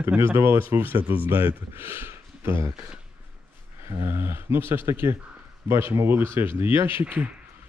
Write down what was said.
Мені здавалось, ви все тут знаєте. Так. Ну, все ж таки, бачимо величезні ящики.